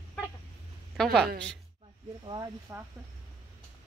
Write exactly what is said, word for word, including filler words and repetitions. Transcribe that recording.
Então vamos. Vira pra lá, disfarça.